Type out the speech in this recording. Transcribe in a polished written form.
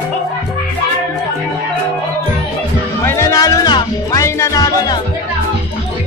May nanalo na. May nanalo na.